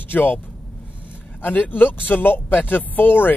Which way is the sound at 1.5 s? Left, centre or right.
Left.